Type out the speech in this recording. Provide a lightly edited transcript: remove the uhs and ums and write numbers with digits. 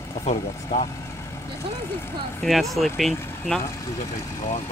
I thought it got stuck. You're gonna sleep in? No. We've got decent time.